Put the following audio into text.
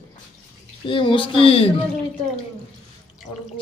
কি মুশকিল।